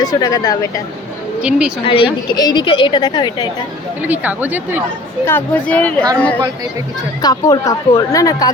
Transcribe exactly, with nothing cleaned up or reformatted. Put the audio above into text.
দেড়শো টাকা দাম এটা। কিনবি? আর এইদিকে এইদিকে এটা দেখাও, এটা এটা। এগুলো কি কাগজের তৈরি? কাগজের। থার্মোকল টাইপের কিছু একটা। কাপড়, কাপড়, না না।